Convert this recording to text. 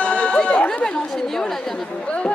Le club, elle a enchaîné haut la dernière fois.